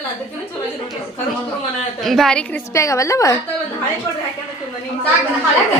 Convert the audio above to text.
ಭಾರಿ ಕ್ರಿಸ್ಪಿ ಆಗವಲ್ಲವ.